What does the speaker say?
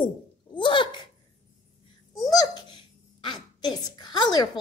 Look! Look at this colorful